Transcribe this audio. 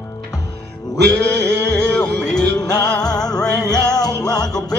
Well, midnight rang out like a